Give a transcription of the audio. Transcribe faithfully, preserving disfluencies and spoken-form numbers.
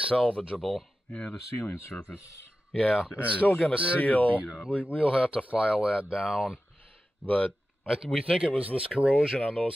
Salvageable. Yeah, the sealing surface. The Yeah, it's still gonna edge, the edge is seal. beat up. We, we'll have to file that down, but I th- we think it was this corrosion on those.